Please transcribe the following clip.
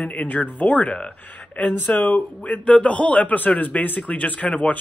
An injured Vorta. And so the whole episode is basically just kind of watching